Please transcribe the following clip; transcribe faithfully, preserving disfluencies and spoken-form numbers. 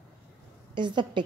Is the